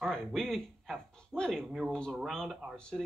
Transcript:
All right, we have plenty of murals around our city.